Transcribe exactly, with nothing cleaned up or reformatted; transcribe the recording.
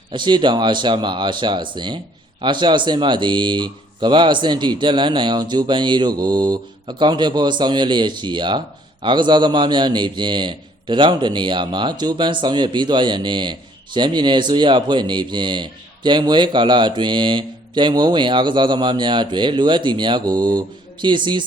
အရှေ့တောင်အာရှမှအာရှအဆင့်အာရှအဆင့်မှသည်ကမ္ဘာအဆင့်ထိတက်လှမ်းနိုင်အောင်ကြိုးပမ်းရေးတို့ကိုအကောင်အထည်ဖော်ဆောင်ရွက်လျက်ရှိရာအားကစားသမားများအနေဖြင့်တထောင့်တနေရာမှာကြိုးပမ်းဆောင်ရွက်ပေးသွားရန်နှင့်ရှမ်းပြည်နယ်အစိုးရအဖွဲ့အနေဖြင့်ပြိုင်ပွဲကာလအတွင်းပြိုင်ပွဲဝင်အားကစားသမားများအတွက်လိုအပ်သည့်များကိုဖြည့်ဆည်း။